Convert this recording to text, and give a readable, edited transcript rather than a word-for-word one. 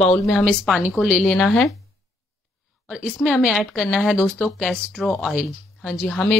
Bowl में हमें इस पानी को ले लेना है और इसमें हमें ऐड करना है दोस्तों कैस्टर ऑयल। हाँ जी, हमें